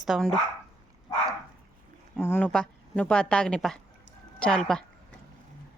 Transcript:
ఉండు. నువ్వు పా, నువ్వు పా, తాగనిపా, చాలు పా.